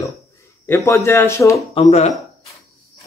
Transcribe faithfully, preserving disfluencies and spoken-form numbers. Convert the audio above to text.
এ পর্যায়ে আসো আমরা।